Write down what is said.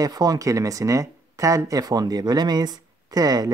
Fon kelimesini telefon diye bölemeyiz. T,